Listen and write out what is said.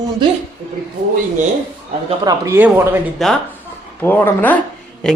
வந்து இப்படி போயிங்க, அதுக்கப்புறம் அப்படியே ஓட வேண்டியது தான். போனோம்னா.